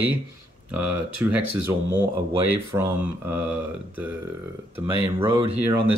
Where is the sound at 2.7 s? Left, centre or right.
Centre.